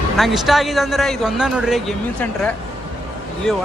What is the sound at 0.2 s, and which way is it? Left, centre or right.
A man's voice, centre.